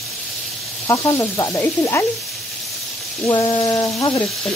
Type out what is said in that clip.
هخلص بقى بقية القلي وهغرف.